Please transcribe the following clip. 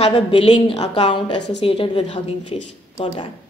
Have a billing account associated with Hugging Face for that.